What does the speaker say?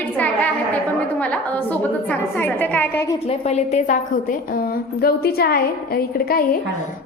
काय काय आहे ते पण मी तुम्हाला सोबतच सांगते. साहित्य काय काय घेतलंय पहिले ते दाखवते. गवती चहा आहे, इकडे काय आहे?